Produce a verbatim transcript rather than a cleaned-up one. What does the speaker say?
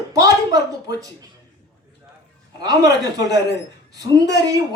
பாதி மறந்து போச்சு. ராமராஜன் சொல்றாரு, சுந்தரி.